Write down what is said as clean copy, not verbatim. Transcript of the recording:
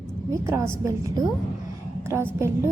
ఇవి క్రాస్ బెల్ట్లు.